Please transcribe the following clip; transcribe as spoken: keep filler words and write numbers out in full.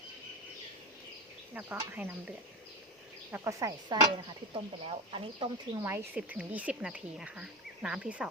แล้วก็ให้น้ำเดือด แล้วก็ใส่ไส้นะคะ ที่ต้มไปแล้ว อันนี้ต้มทิ้งไว้ สิบถึงยี่สิบ นาทีนะคะ น้ำที่สอง